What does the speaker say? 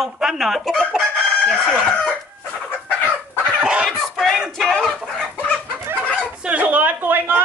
I'm not. Yes, you are. It's spring too. So there's a lot going on.